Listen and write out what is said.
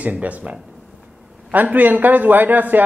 Investment. And to encourage wider share.